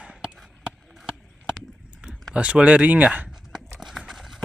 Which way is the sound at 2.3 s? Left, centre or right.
Right.